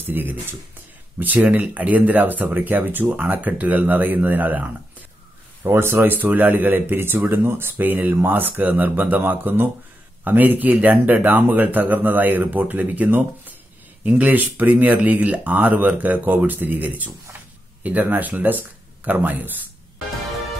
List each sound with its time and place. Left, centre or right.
0.0 s speech: right
5.6 s speech: right
6.0 s speech: right